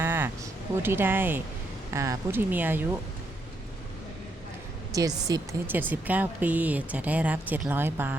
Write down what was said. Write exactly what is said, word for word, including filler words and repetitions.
ผู้ที่ได้ ผู้ที่มีอายุ เจ็ดสิบถึงเจ็ดสิบเก้า ปีจะได้รับ เจ็ดร้อย บาท